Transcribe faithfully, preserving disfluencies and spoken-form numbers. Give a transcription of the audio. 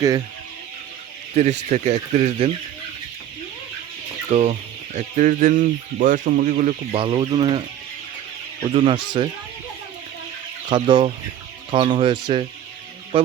তিরিশ থেকে একত্রিশ দিন। তো একত্রিশ দিন বয়স মুরগিগুলি খুব ভালো ওজনে ওজন আসছে। খাদ্য খাওয়ানো হয়েছে।